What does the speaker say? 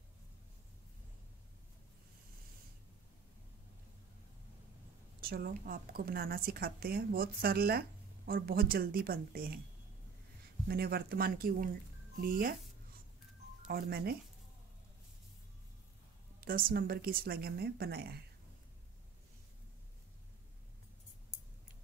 चलो आपको बनाना सिखाते हैं। बहुत सरल है और बहुत जल्दी बनते हैं। मैंने वर्तमान की ऊन ली है और मैंने 10 नंबर की सिलाइयाँ में बनाया है।